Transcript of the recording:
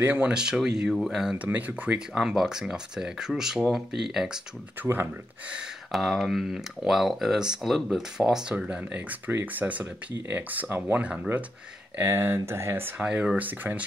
Today I want to show you and make a quick unboxing of the Crucial PX200. Well, it is a little bit faster than its predecessor, the PX100, and has higher sequential